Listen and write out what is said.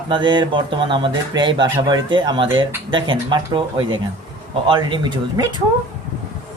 আপনাদের বর্তমান আমাদের প্রায় বাসা বাড়িতে আমাদের দেখেন মাত্র ওই দেখেন অলরেডি মিঠু মিঠু।